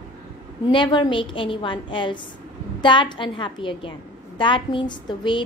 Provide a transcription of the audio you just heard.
Never make anyone else that unhappy again. That means the way